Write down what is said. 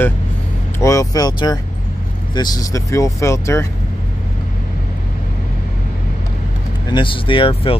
Oil filter. This is the fuel filter. And this is the air filter.